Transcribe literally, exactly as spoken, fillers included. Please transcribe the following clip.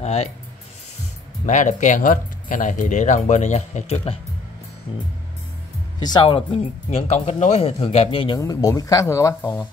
Đấy. Máy đẹp keng hết. Cái này thì để ra bên này nha, phía trước này. Ừ. Phía sau là những cổng kết nối thì thường gặp như những bộ mic khác thôi các bác. Còn.